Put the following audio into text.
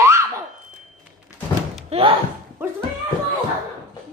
Where's my ammo?